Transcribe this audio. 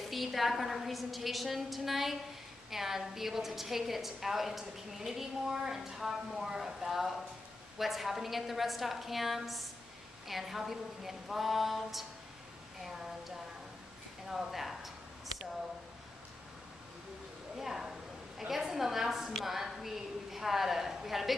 Feedback on our presentation tonight and be able to take it out into the community more and talk more about what's happening at the rest stop camps and how people can get involved and all of that. So, yeah, I guess in the last month we had a big